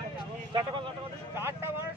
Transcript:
চারটা।